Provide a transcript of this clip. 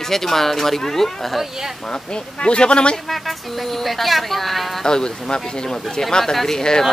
Isinya cuma 5.000, Bu. Oh iya. Maaf nih. Bu, siapa namanya? Terima kasih bagi-bagi apa, Mas? Oh, Ibu, maaf, isinya cuma goceng. Maaf, tangan kiri.